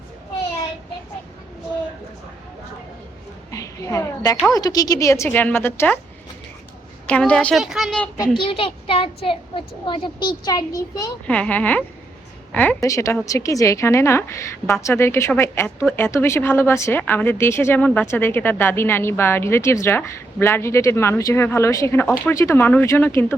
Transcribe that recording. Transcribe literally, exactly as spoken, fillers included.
হ্যাঁ, দেখাও একটু কি কি দিয়েছে গ্র্যান্ডমাদারটা ক্যানাডায় আসার। এখানে একটা কিউট একটা আছে, ওটা পিকচার দিছে। হ্যাঁ হ্যাঁ হ্যাঁ আর সেটা হচ্ছে কি যে এখানে না বাচ্চাদেরকে সবাই এত এত বেশি ভালোবাসে। আমাদের দেশে যেমন বাচ্চাদেরকে তার দাদি নানি বা রিলেটিভসরা, ব্লাড রিলেটেড মানুষ যেভাবে ভালোবাসে, এখানে অপরিচিত মানুষজনও কিন্তু।